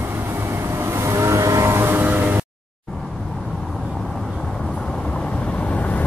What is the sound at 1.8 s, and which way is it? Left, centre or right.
Vehicle, right.